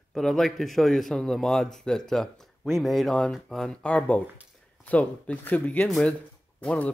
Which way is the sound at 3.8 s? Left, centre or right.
Centre.